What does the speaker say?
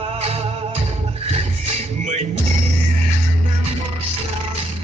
Мені не можна.